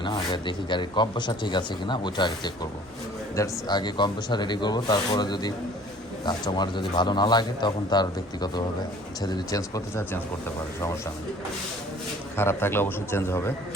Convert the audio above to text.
না, আগে দেখি গাড়ির কম্প্রেসার ঠিক আছে কিনা, ওইটা আগে চেক করবো। দ্যাটস আগে কম্প্রেসার রেডি করবো, তারপরে যদি কাস্টমার যদি ভালো না লাগে তখন তার ব্যক্তিগতভাবে সে যদি চেঞ্জ করতে চায় চেঞ্জ করতে পারে, সমস্যা নেই। খারাপ থাকলে অবশ্যই চেঞ্জ হবে।